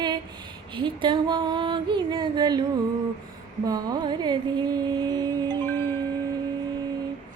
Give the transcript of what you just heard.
ಹಿತವಾಗಿ ನಗಲು ಬಾರದೆ.